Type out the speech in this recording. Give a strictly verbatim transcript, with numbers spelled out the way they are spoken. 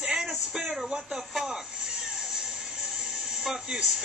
And a spitter, what the fuck? Fuck you,